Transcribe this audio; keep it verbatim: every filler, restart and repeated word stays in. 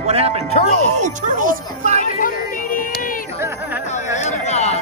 What happened? Turtles! Oh, turtles! five hundred eighty-eight!